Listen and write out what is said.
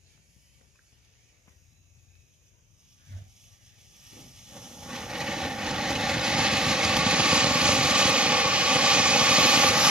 (no speech)